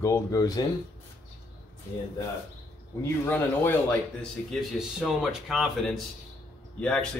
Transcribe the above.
Gold goes in, and when you run an oil like this, it gives you so much confidence. You actually